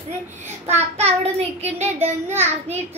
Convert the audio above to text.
പപ്പ അവിടെ നിൽക്കുന്നുണ്ട്, ഇതൊന്നും അറിഞ്ഞിട്ടില്ല.